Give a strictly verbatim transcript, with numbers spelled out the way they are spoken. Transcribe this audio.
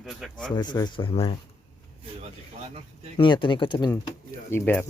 สวยสวยสวยมาก เนี่ยตัวนี้ก็จะเป็นอีกแบบ